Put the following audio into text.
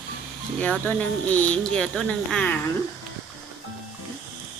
เดี๋ยวตัวหนึ่งเอง เดี๋ยวตัวหนึ่งอ่าง